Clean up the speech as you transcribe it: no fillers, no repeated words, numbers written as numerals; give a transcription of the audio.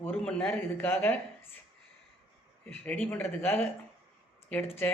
1 மணி நேரம் இதுக்காக ரெடி பண்ணுறதுக்காக எடுத்துட்டேன்.